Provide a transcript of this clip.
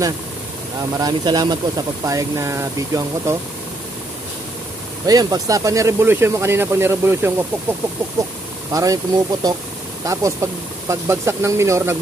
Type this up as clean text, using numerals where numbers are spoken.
Maraming salamat po sa pagpayag na videoan ko to. Ayun, pag-stop ni revolution mo kanina, pag ni-revolution ko, pok, pok, pok, pok, pok, parang yung pumuputok. Tapos pagbagsak ng minor,